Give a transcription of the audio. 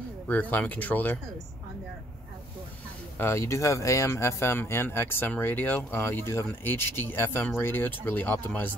Rear climate control there. You do have AM, FM, and XM radio. You do have an HD FM radio to really optimize